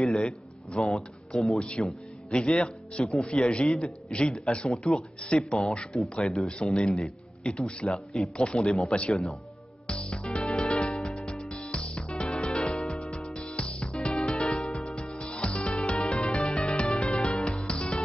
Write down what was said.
Délai, vente, promotion. Rivière se confie à Gide, Gide à son tour s'épanche auprès de son aîné. Et tout cela est profondément passionnant.